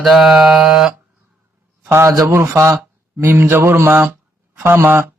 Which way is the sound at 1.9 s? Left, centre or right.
Right.